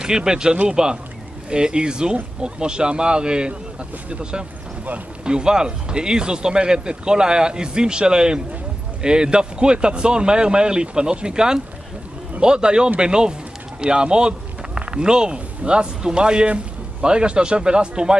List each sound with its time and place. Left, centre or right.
0.0 s a man's voice: centre